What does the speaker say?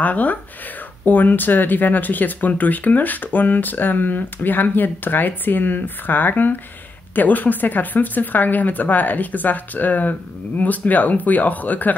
Und die werden natürlich jetzt bunt durchgemischt. Und wir haben hier 13 Fragen. Der Ursprungstag hat 15 Fragen. Wir haben jetzt aber ehrlich gesagt, mussten wir irgendwo auch